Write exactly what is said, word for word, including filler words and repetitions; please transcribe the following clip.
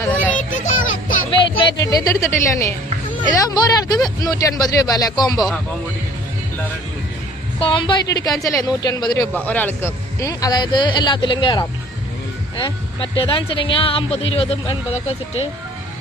അതല്ലേ? Wait wait, ഇതെടുത്തിട്ടില്ല നീ. ഇതാകുമ്പോ ഒരാൾക്ക് നൂറ്റി അൻപത് രൂപ അല്ലേ കോംബോ? കോംബോ ആയിട്ട് എടുക്കാൻ വെച്ചാലേ നൂറ്റി അൻപത് രൂപ ഒരാൾക്ക്. ഉം, അതായത് എല്ലാത്തിലും കയറാം. ഏഹ് മറ്റേതാന്ന് വെച്ചിട്ടുണ്ടെങ്കിൽ അമ്പത്, ഇരുപതും എൺപതൊക്കെ വെച്ചിട്ട്.